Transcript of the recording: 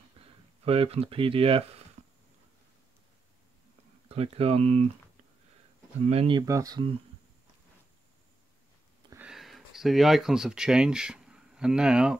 If I open the PDF, click on the menu button, so the icons have changed, and now